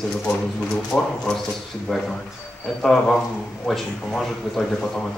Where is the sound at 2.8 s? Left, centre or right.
Centre.